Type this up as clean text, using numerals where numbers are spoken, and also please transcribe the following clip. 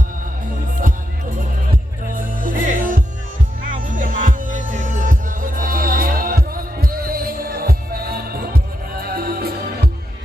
พี่ ข้าวเพิ่งจะมา